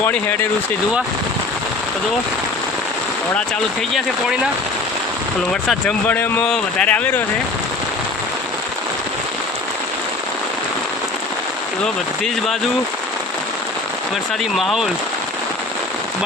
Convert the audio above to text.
પાણી હેડેલું છે જોવા તો જો હોળા ચાલુ થઈ ગયા છે પાણીના અને વરસાદ જમણ એમ વધારે આવી રહ્યો છે. તો બધી જ બાજુ વરસાદી માહોલ.